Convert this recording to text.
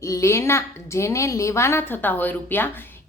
જેને લેવાના થતા હોય રૂપિયા.